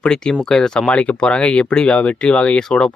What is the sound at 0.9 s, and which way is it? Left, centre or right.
Speech, left.